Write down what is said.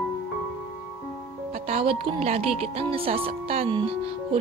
Patawad kung lagi kitang nasasaktan.